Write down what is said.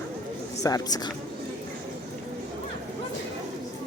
Сербська.